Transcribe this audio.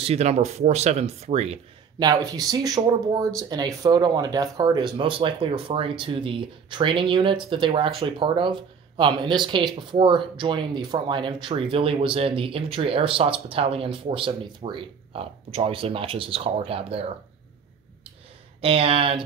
See the number 473. Now, if you see shoulder boards in a photo on a death card, it is most likely referring to the training unit that they were actually part of. In this case, before joining the frontline infantry, Willi was in the Infantry Ersatz Battalion 473, which obviously matches his collar tab there. And